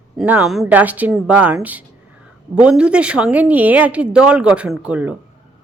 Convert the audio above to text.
নাম Dustin Burns, বন্ধুদের সঙ্গে নিয়ে একটি দল গঠন করল।